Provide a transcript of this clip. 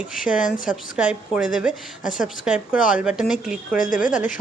Share and subscribe করে দেবে, আর subscribe করে অল বাটনে ক্লিক করে দেবে, তাহলে।